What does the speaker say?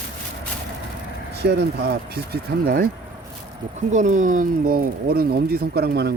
씨알은 다 비슷비슷합니다. 뭐 큰 거는 뭐 어른 엄지손가락만한.